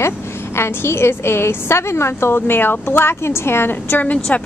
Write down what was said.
And he is a 7-month-old male black and tan German Shepherd.